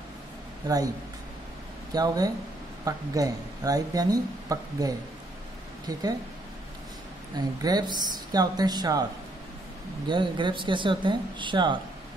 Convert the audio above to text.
Ripe क्या हो गए? पक गए। राइप यानी पक गए, ठीक है। ग्रेप्स क्या होते हैं? शार्प। ग्रेप्स कैसे होते हैं? शार्प।